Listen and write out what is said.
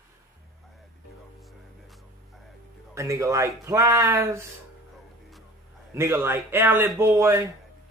A nigga like Plies, nigga like Alley Boy.